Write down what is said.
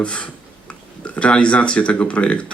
W realizację tego projektu.